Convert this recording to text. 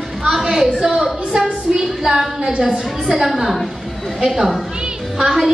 Okay, so isang sweet lang na gesture. Isa lang, ma'am. Ito. Hahalik.